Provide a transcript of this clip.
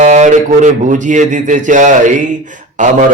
করে বুঝিয়ে দিতে চাই আমার।